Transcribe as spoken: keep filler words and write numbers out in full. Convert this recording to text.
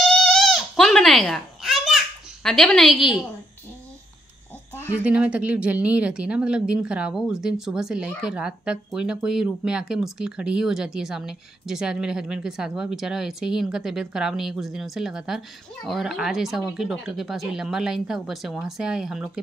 कौन बनाएगा? आद्या बनाएगी। जिस दिन हमें तकलीफ झेलनी ही रहती है ना, मतलब दिन ख़राब हो, उस दिन सुबह से लेकर रात तक कोई ना कोई रूप में आके मुश्किल खड़ी ही हो जाती है सामने। जैसे आज मेरे हस्बैंड के साथ हुआ, बेचारा ऐसे ही इनका तबीयत ख़राब नहीं है कुछ दिनों से लगातार, और आज ऐसा हुआ कि डॉक्टर के पास भी लंबा लाइन था, ऊपर से वहाँ से आए हम लोग के।